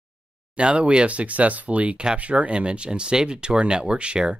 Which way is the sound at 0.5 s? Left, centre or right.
Right.